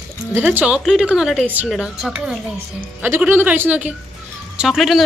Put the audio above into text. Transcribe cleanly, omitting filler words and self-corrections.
ഇതിലെ ചോക്ലേറ്റ് ഒക്കെ നല്ല ടേസ്റ്റ് ഉണ്ടെടാ. ചോക്ലേറ്റ് നല്ല ടേസ്റ്റ്. അത് കൂടി ഒന്ന് കഴിച്ചു നോക്കി. ചോക്ലേറ്റ് ഒന്ന്.